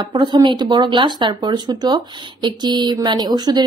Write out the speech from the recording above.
প্রথমে একটি বড় গ্লাস, তারপর ছোট একটি মানে ওষুধের।